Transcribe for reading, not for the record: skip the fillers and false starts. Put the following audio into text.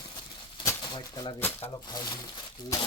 White কালারের কালো খাউজি, লাল।